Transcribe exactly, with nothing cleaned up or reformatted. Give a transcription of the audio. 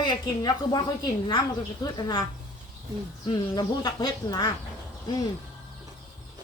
อยากกินแล้วคือบ่ค่อยกินนะมันก็จะขึ้นนะ อืม อืมลำพูจักเพชรนะอืม